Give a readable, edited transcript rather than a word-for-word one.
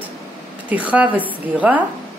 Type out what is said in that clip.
פתיחה וסגירה.